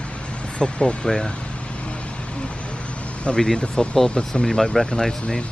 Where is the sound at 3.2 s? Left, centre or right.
Left.